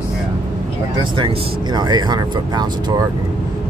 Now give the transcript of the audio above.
Yeah. But this thing's, you know, 800 foot-pounds of torque and